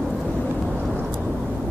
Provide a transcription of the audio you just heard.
(no speech)